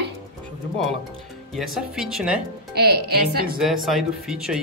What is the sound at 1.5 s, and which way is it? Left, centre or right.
Speech, centre.